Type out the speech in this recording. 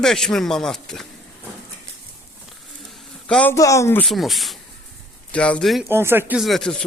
5000 manatdır. Qaldı angusumuz. Gəldi 18 litr.